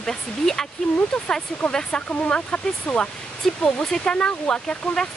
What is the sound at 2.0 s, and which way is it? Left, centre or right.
Speech, left.